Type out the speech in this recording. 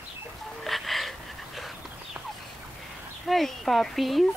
Hi, puppies.